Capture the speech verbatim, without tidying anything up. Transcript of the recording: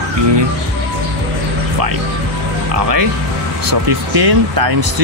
Five. Okay? So, fifteen times three.